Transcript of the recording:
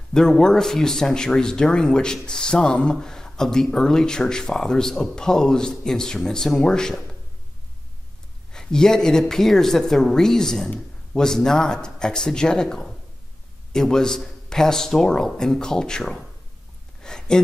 There were a few centuries during which some of the early church fathers opposed instruments in worship. Yet it appears that the reason was not exegetical. It was pastoral and cultural. In